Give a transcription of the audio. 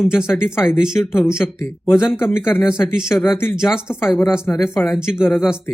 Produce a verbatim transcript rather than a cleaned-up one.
तुमच्यासाठी फायदेशीर ठरू शकते. वजन कमी करण्यासाठी शरीरातील जास्त फायबर असणारे फळांची गरज असते.